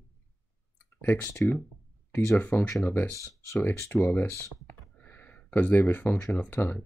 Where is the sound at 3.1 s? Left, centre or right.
Left.